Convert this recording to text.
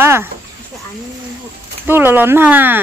À. Tu lò lò na.